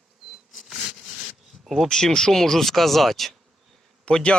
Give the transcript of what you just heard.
В общем, що можу сказати? Подяка.